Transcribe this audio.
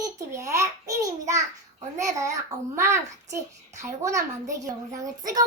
미니TV의 미니입니다. 오늘은 엄마랑 같이 달고나 만들기 영상을 찍어.